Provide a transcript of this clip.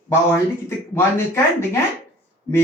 Bawah ini kita warnakan dengan